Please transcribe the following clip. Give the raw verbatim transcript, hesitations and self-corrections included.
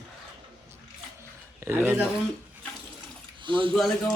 আগে এই জন্য যখন ওই গোয়ালে।